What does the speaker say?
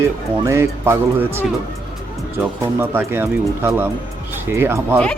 অনেক পাগল হয়েছিল। যখন না তাকে আমি উঠালাম, সে আমার